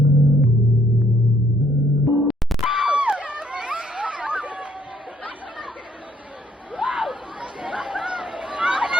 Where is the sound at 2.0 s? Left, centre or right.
Centre.